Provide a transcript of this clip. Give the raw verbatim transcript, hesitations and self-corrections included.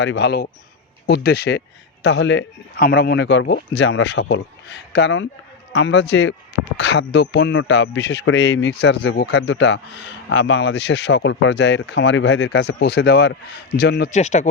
পারি ভালো উদ্দেশ্যে, তাহলে আমরা মনে করব যে আমরা সফল। কারণ আমরা যে খাদ্য পণ্যটা, বিশেষ করে এই মিক্সার যে গোখাদ্যটা বাংলাদেশের সকল পর্যায়ের খামারি ভাইদের কাছে পৌঁছে দেওয়ার জন্য চেষ্টা।